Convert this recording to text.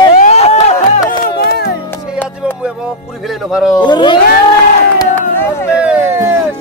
Se ajibon mui ebo puri fele no paro.